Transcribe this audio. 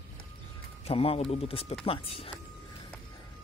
Там мало би бути з 15.